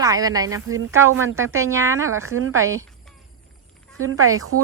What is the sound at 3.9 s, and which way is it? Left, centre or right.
Speech, right.